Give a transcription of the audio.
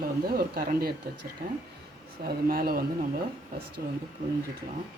வந்து ஒரு கரண்டி எடுத்து வச்சுருக்கேன். ஸோ அது மேலே வந்து நம்ம ஃபஸ்ட்டு வந்து புழிஞ்சிக்கலாம்.